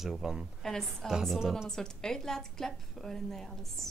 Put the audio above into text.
Zo van, En is Han Solo dan een soort uitlaatklep waarin hij alles...